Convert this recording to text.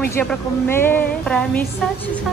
Um dia pra comer, pra me satisfazer.